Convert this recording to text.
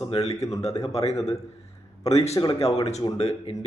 നിഴലിക്കുന്നുണ്ട്. അദ്ദേഹം പറയുന്നത് പ്രതീക്ഷകളൊക്കെ അവഗണിച്ചുകൊണ്ട്